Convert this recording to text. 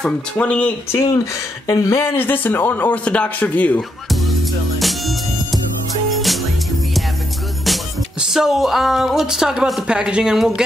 From 2018, and man, is this an unorthodox review. So, let's talk about the packaging and we'll get